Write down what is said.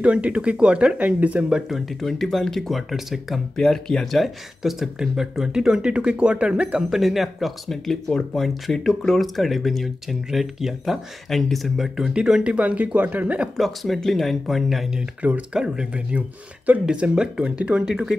2022 की quarter and दिसंबर 2021 की quarter से कंपेयर किया जाए तो सितंबर 2022 के क्वार्टर में कंपनी ने अप्रॉक्सीमेटली 4.32 करोड़ का रेवेन्यू जनरेट किया था एंड दिसंबर 2021 की क्वार्टर में अप्रॉक्सीमेटली 9.98 करोड़ का रेवेन्यू। तो दिसंबर 2022 के